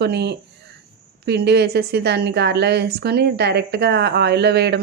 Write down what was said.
పిండి వేసేసి దాన్ని గారెలా వేసుకొని డైరెక్ట్గా ఆయిల్లో వేయడం.